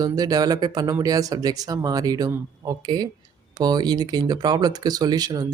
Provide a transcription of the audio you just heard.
வந்து டெவலப்பே பண்ண முடியாத சப்ஜெக்ட்ஸாக மாறிடும். ஓகே, இப்போது இதுக்கு இந்த ப்ராப்ளத்துக்கு சொல்யூஷன் வந்து.